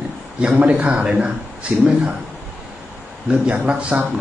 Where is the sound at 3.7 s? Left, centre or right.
Centre.